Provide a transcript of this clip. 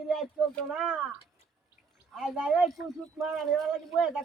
আজ চলতো না। আজ যাই ওই কোন সুত মারা এবার লাগি বয়ে।